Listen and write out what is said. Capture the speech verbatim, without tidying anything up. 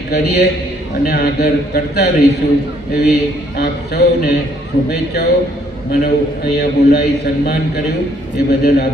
કરીએ અને આગળ કરતા રહીશું એવી આપ સૌને શુભેચ્છાઓ. મને અહીંયા બોલાવી સન્માન કર્યું એ બદલ.